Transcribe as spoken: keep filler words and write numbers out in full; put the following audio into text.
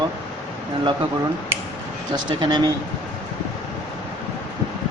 লক্ষ্য করুন, জাস্ট এখানে আমি।